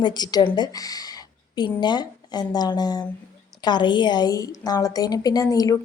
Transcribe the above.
വെച്ചിട്ടുണ്ട്. പിന്നെ എന്താണ് കറിയായി നാളത്തേന്. പിന്നെ നീലു.